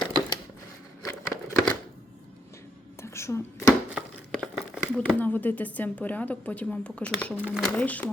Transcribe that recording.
Так що буду наводити з цим порядок, потім вам покажу, що в мене вийшло.